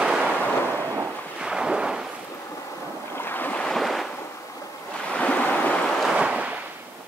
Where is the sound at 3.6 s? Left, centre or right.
Centre.